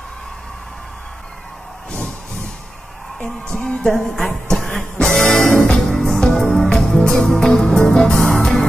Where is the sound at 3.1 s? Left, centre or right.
Centre.